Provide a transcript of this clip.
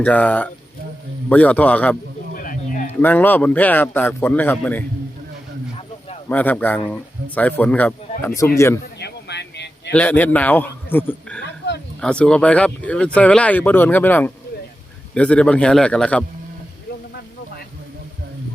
ก็ บ่ย่อท้อครับ นั่งรอบนแพครับตากฝนเลยครับมื้อนี้ มาทำกลางสายฝนครับ อันซุ่มเย็น และเหน็บหนาว เอาสู่กันไปครับใส่เวลาอีกบ่โดนครับพี่น้อง เดี๋ยวสิได้บังแหแรกกันแล้วครับ